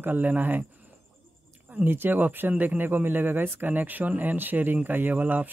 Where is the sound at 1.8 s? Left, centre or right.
Right.